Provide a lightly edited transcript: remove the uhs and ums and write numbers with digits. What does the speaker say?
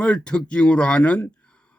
특징으로 하는.